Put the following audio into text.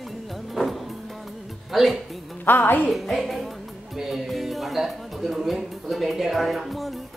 මල්ලි. ආ අයියේ ඇයි ඇයි? මේ මට හොඳ ලුණුවෙන් හොඳ ප්ලේට් එකක් අරන් එනවා.